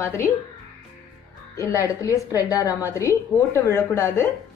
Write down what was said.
மாதிரி எல்லா இடத்துலயும் ஸ்ப்ரெட் ஆகிற மாதிரி, ஓட்டை விழக்கூடாது.